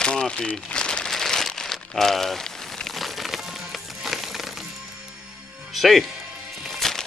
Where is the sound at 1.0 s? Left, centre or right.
Centre.